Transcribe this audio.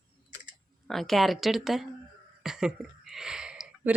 ആ ക്യാരറ്റ് എടുത്തേ. ഇവർ.